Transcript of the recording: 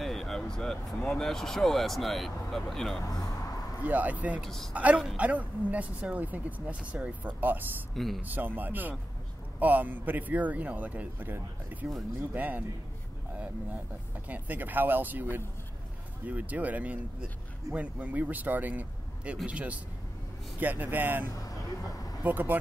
Hey, I was at From Marv Nash's show last night. You know. Yeah, I think I don't necessarily think it's necessary for us so much. No. But if you're, you know, if you were a new band, I mean, I can't think of how else you would do it. I mean, when we were starting, it was just get in a van, book a bunch.